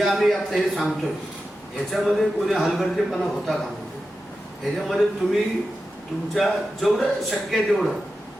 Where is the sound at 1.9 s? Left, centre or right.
Centre.